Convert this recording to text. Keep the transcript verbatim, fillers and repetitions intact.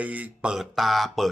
เปิดตาเปิด